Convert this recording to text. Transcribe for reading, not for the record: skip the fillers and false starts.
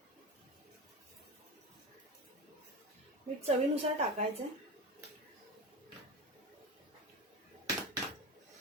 मीठ चवीनुसार टाकायचं.